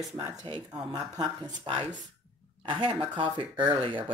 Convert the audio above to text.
Here's my take on my pumpkin spice. I had my coffee earlier, but